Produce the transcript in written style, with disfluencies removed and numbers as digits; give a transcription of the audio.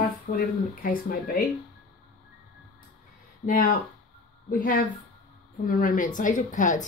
Whatever the case may be. Now, we have from the Romance Angel cards.